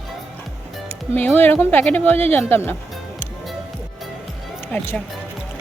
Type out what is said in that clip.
Mayo এরকম প্যাকেটে পাওয়া যায় জানতাম না। আচ্ছা।